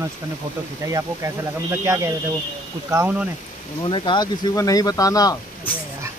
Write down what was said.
उसने फोटो खिंचाई, आपको कैसा लगा? मतलब क्या कह रहे थे वो, कुछ कहा उन्होंने? उन्होंने कहा किसी को नहीं बताना। अरे यार।